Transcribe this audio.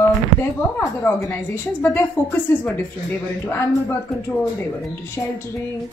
There were other organizations, but their focuses were different. They were into animal birth control, they were into sheltering.